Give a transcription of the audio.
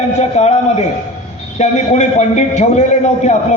त्यांच्या काळामध्ये त्यांनी कोणी पंडित ठेवलेले नव्हते आपलं.